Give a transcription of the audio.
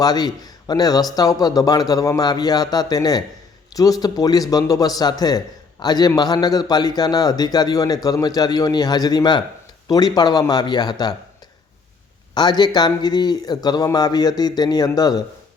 વારી અને રસ્તા ઉપર દબાણ કરવામાં આવ્યા હતા. તેને ચુસ્ત પોલીસ બંદોબસ્ત સાથે આજે મહાનગરપાલિકાના અધિકારીઓ અને કર્મચારીઓની હાજરીમાં તોડી પાડવામાં આવ્યા હતા. આ જે કામગીરી કરવામાં આવી હતી તેની અંદર.